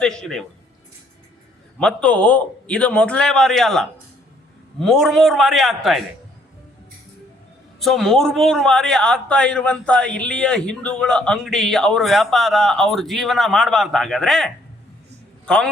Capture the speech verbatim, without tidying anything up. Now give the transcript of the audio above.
ಉದ್ದೇಶ ಇದೆ ಇವ್ರದ್ದು. ಮತ್ತು ಇದು ಮೊದಲನೇ ಬಾರಿ ಅಲ್ಲ, ಮೂರು ಮೂರು ಬಾರಿ ಆಗ್ತಾ ಇದೆ. ಸೊ ಮೂರು ಮೂರು ಬಾರಿ ಆಗ್ತಾ ಇರುವಂತ ಇಲ್ಲಿಯ ಹಿಂದೂಗಳ ಅಂಗಡಿ, ಅವ್ರ ವ್ಯಾಪಾರ, ಅವ್ರ ಜೀವನ ಮಾಡಬಾರ್ದು ಹಾಗಾದ್ರೆ. ಕಾಂಗ್ರೆಸ್.